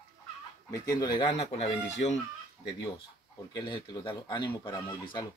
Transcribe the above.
Metiéndole ganas con la bendición de Dios, porque Él es el que nos da los ánimos para movilizar los.